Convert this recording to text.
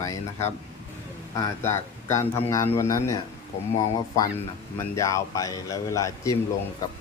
ไหนนะครับ จากการทำงานวันนั้นเนี่ยผมมองว่าฟันมันยาวไปแล้วเวลาจิ้มลงกับ